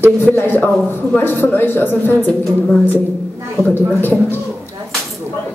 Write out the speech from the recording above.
Den vielleicht auch manche von euch aus dem Fernsehen kennen. Mal sehen, ob ihr den noch kennt.